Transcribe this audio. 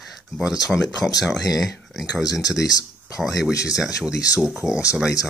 And by the time it pops out here and goes into this part here, which is the sawcore oscillator,